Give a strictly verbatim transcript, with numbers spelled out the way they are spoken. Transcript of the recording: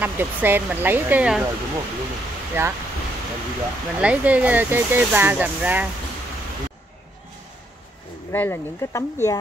năm mươi cent mình lấy cái dạ mình lấy cái cái cái, cái wagon ra. Đây là những cái tấm da.